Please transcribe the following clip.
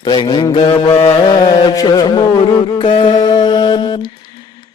രംഗഭാഷമൊരുക്കാൻ.